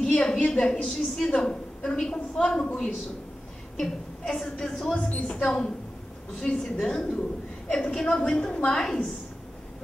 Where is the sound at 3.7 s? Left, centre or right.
Centre.